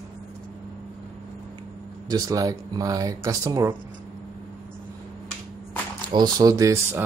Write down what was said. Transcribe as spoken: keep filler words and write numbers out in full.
just like my custom work. Also this